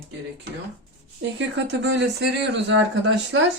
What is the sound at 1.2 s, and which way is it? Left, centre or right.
Speech, right.